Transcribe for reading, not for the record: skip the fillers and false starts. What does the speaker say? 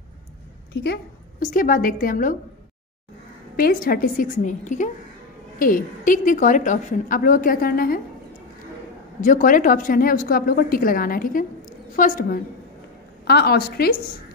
ठीक है। उसके बाद देखते हैं हम लोग पेज 36 में, ठीक है। A tick the correct option. आप लोगों को क्या करना है, जो करेक्ट ऑप्शन है उसको आप लोगों को टिक लगाना है, ठीक है। First one, a ostrich.